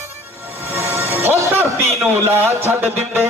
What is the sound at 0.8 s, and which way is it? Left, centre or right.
Music, right.